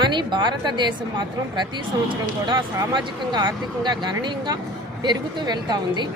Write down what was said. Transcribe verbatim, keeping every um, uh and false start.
కానీ భారతదేశం మాత్రం ప్రతి సంవత్సరం కూడా సామాజికంగా, ఆర్థికంగా గణనీయంగా పెరుగుతూ వెళ్తూ ఉంది.